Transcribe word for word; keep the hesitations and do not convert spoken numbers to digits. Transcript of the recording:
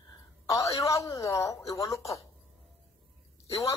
Irọ́ wù wọ́n, ìwọ ló kàn. Ìwọ.